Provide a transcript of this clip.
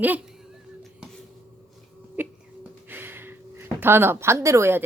다나 반대로 해야 돼.